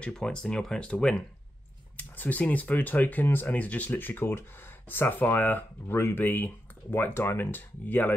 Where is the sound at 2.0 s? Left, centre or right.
Left.